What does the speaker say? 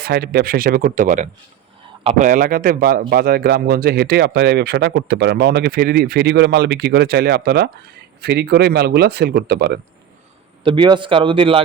Side ব্যবসা হিসাবে করতে পারেন। আপনার এলাকাতে বাজারে গ্রামগঞ্জে হেঁটে আপনারা এই ব্যবসাটা করতে পারেন, বা অনেকে ফেরি করে মাল বিক্রি করে, চাইলে আপনারা ফেরি করে এই মালগুলো সেল করতে পারেন। তো বিয়াস কারো যদি লাগে।